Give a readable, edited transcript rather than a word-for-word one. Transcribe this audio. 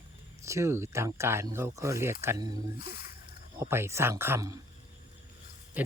ชื่อทางการเขาก็เรียกกัน ว่าไผ่สร้างคำ